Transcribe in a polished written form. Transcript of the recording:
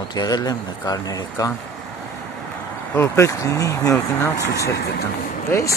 Մոտ եղել եմ, նկարները կան։ Որ պետք լինի, մի օր գնամ ցույց էլ կտամ։ Դե։